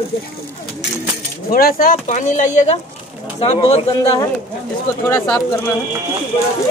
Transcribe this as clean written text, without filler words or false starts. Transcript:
थोड़ा सा पानी लाइएगा, सांप बहुत गंदा है, इसको थोड़ा साफ करना है।